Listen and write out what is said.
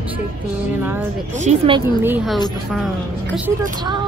Checked in and all that. She's making me hold the phone. Cause you the tall.